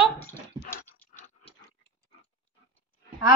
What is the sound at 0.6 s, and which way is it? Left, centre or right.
Dog, left.